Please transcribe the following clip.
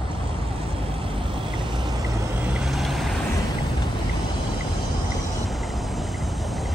(no speech)